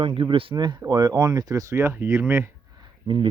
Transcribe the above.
Gübresini 10 litre suya 20 mililitre.